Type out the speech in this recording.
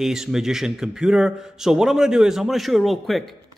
Acemagician computer. So what I'm gonna do is I'm gonna show you real quick.